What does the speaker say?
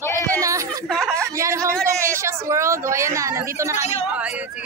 So, ito na. Yan, Hong Kong Asia's World. O, ayan na. Nandito na kami. Oh, ayun, sige.